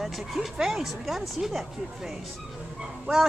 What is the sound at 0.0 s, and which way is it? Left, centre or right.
Speech, centre.